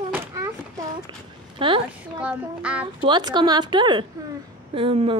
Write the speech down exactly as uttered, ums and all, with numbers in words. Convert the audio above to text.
After. Huh? Come up. What's come after? Um,